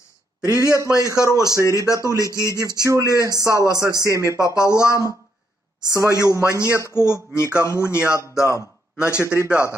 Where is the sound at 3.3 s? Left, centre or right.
Right.